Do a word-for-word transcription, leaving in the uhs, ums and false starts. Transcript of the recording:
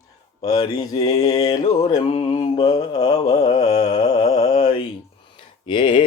பரிசேலோரெம்பாவாய். ஏ.